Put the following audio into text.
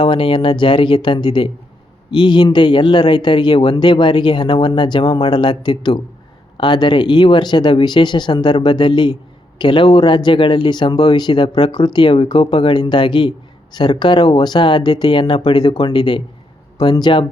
ಬದಲಾವಣೆಯನ್ನ ಜಾರಿಗೆ ತಂದಿದೆ. ಈ ಹಿಂದೆ ಎಲ್ಲ ರೈತರಿಗೆ ಒಂದೇ ಬಾರಿಗೆ ಹಣವನ್ನ ಜಮಾ ಮಾಡಲಾಗ್ತಿತ್ತು. ಆದರೆ ಈ ವರ್ಷದ ವಿಶೇಷ ಸಂದರ್ಭದಲ್ಲಿ ಕೆಲವು ರಾಜ್ಯಗಳಲ್ಲಿ ಸಂಭವಿಸಿದ ಪ್ರಕೃತಿಯ ವಿಕೋಪಗಳಿಂದಾಗಿ ಸರ್ಕಾರವು ಹೊಸ ಆದ್ಯತೆಯನ್ನ ಪಡೆದುಕೊಂಡಿದೆ. ಪಂಜಾಬ್.